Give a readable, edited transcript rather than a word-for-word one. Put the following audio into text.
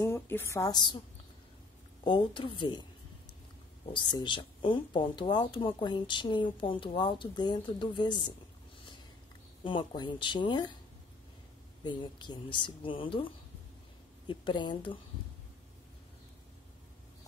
E faço outro V, ou seja, um ponto alto, uma correntinha e um ponto alto dentro do Vzinho. Uma correntinha, venho aqui no segundo e prendo.